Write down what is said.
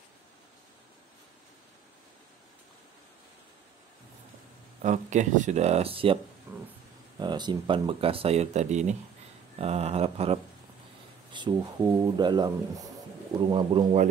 Okey, sudah siap simpan bekas sayur tadi ni. Harap-harap suhu dalam rumah burung walet.